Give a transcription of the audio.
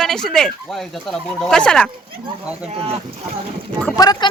गणेश शिंदे. कशाला परत?